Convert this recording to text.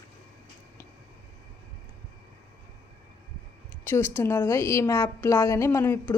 చూస్తున్నారుగా, ఈ మ్యాప్ లాగానే మనం ఇప్పుడు.